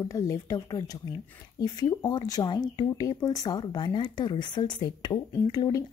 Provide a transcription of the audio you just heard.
The left outer join. If you are join two tables or one at the result set O, including.